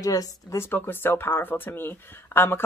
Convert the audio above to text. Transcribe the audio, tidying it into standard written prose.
This book was so powerful to me. A